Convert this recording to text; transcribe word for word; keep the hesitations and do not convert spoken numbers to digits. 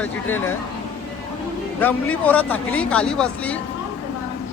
Train आहे. दमली पोरा, थकली, खाली बसली.